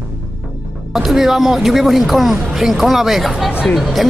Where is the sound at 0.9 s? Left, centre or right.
Centre.